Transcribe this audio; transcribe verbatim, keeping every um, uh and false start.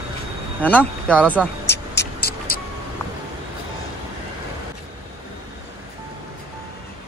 है ना, प्यारा सा।